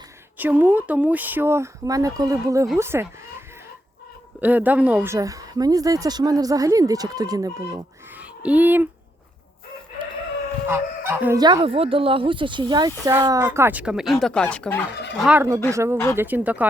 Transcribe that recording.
Чому? Тому що в мене коли були гуси, давно вже, мені здається, що в мене взагалі індичок тоді не було. І я виводила гусячі яйця качками, індокачками. Гарно дуже виводять індокачки.